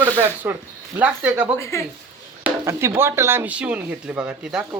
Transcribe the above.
सोड बॅट सोड, लागते का बघू की. आणि ती बॉटल आम्ही शिवून घेतली बघा, ती दाखव.